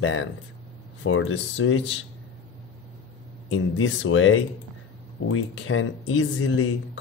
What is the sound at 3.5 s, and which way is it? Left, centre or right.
Speech, left.